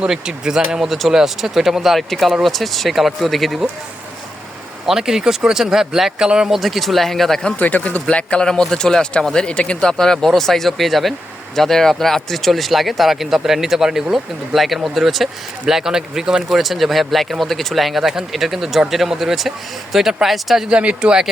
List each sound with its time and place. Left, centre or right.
0.1 s speech: centre
4.9 s speech: centre
6.6 s speech: centre
7.6 s speech: left; by 20.7 s centre
20.7 s speech: centre